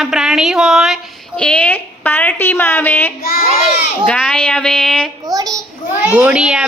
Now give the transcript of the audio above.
પ્રાણી હોય એ પાર્ટીમાં આવે. ગાય આવે, ઘોડી આવે.